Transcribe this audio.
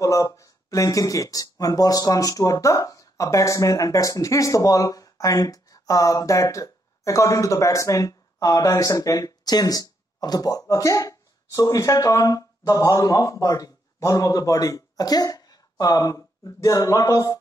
Of playing cricket, when balls comes toward the batsman and batsman hits the ball, and that according to the batsman direction can change of the ball. Okay, so effect on the volume of the body. Okay, there are a lot of